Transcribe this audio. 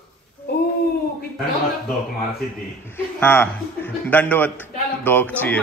हाँ, दंडवत धोक चाहिए।